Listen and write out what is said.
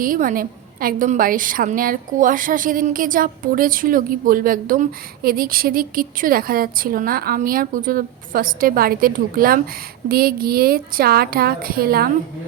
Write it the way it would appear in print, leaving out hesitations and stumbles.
মানে একদম বাড়ির সামনে। আর কুয়াশা সেদিনকে যা পড়েছিল কি বলবো, একদম এদিক সেদিক কিচ্ছু দেখা যাচ্ছিল না। আমি আর পুজো ফার্স্টে বাড়িতে ঢুকলাম, দিয়ে গিয়ে চা টা খেলাম।